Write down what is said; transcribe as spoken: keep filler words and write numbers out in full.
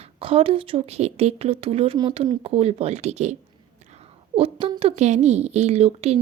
খর চোখে দেখল তুলোর মতন গোল বলটিকে। অত্যন্ত জ্ঞানী এই লোকটির।